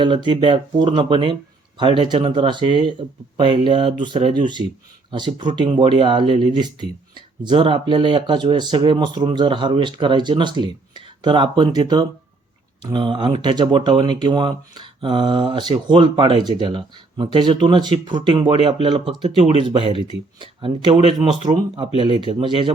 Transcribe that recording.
ती बॅग पूर्णपणे फाडल्याच्या नंतर असे पहिल्या दुसऱ्या दिवशी अशी फ्रुटिंग बॉडी आलेली दिसते. जर आपल्याला एकाच वेळेस सगळे मशरूम जर हार्वेस्ट करायचे नसले तर आपण तिथं अंगठ्याच्या बोटावाने किंवा असे होल पाडायचे त्याला, मग त्याच्यातूनच ही फ्रुटिंग बॉडी आपल्याला फक्त तेवढीच बाहेर येते आणि तेवढेच मशरूम आपल्याला येतात. म्हणजे ह्याच्या.